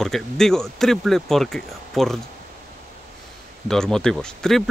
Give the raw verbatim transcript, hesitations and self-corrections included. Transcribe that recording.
Porque digo triple porque por dos motivos. Triple.